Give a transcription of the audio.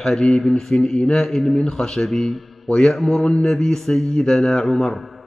حليب في إناء من خشب. ويأمر النبي سيدنا عمر.